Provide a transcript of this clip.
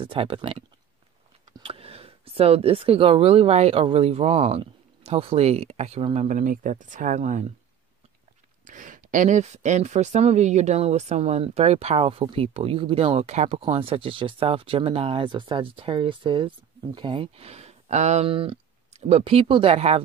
The type of thing. So this could go really right or really wrong. Hopefully I can remember to make that the tagline. And for some of you, you're dealing with someone, very powerful people. You could be dealing with Capricorns such as yourself, Geminis or Sagittariuses. Okay. But people that have